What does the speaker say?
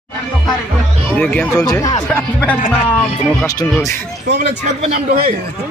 এদিকে গেম চলছে, কোনো কাস্টম চলছে।